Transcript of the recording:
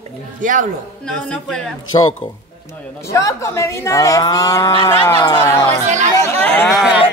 Diablo. No, no fue la. Choco. Choco me vino a decir.